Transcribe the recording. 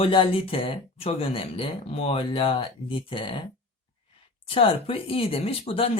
Molalite çok önemli. Molalite çarpı I demiş. Bu da ne?